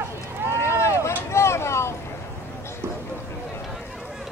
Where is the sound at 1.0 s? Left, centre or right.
Left.